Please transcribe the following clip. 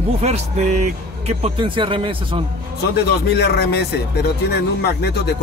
Buffers de qué potencia RMS son? Son de 2000 RMS, pero tienen un magneto de